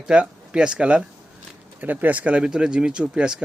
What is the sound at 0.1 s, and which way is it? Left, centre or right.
Speech, centre.